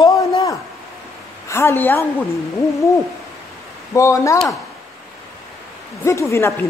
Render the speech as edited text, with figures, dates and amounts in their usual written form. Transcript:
Mbona hali yangu ni ngumu? Mbona vitu vinapinduka?